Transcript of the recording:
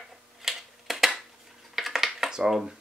It's all